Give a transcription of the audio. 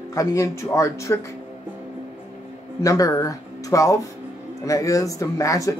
Coming into our trick number 12, and that is the magic